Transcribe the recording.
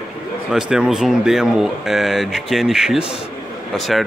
Nós temos um demo de QNX, tá certo?